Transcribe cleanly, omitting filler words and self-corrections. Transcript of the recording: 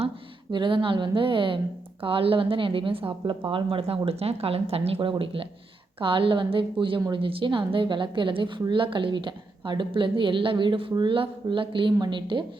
விரத நாள் வந்து காலைல வந்து நான் எதுவுமே சாப்பிடல, பால் மட்டும் தான் குடித்தேன். காலைல தண்ணி கூட குடிக்கல. காலைல வந்து பூஜை முடிஞ்சிச்சு. நான் வந்து விளக்கு எல்லாத்தையும் ஃபுல்லாக கழுவிட்டேன். அடுப்புலேருந்து எல்லா வீடு ஃபுல்லாக க்ளீன் பண்ணிவிட்டு.